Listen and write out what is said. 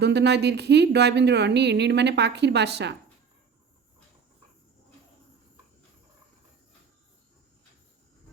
দন্ত নয় দীর্ঘি ডয় বিন্দু নীড়, নীড় মানে পাখির বাসা।